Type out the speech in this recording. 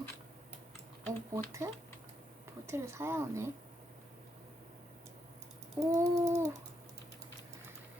오, 보트? 보트를 사야 하네. 오.